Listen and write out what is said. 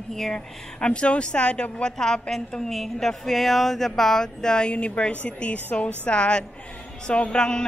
Here. I'm so sad of what happened to me. The field about the university is so sad. Sobrang